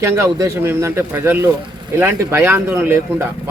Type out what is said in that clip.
ముఖ్యంగా ఉద్దేశం ఏంటంటే ప్రజల్లో ఎలాంటి భయాందోళన లేకుండా.